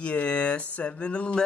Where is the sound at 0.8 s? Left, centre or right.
Left.